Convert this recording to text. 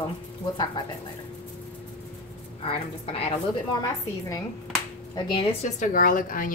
We'll talk about that later. All right, I'm just going to add a little bit more of my seasoning. Again, it's just a garlic, onion.